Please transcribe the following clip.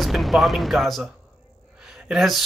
Been bombing Gaza. It has.